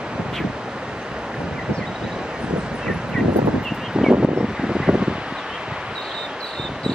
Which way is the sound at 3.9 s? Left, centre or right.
Centre.